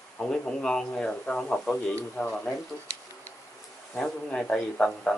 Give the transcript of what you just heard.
Không biết không ngon hay là sao không hợp khẩu vị hay sao mà ném xuống ngay, tại vì tầng tầng.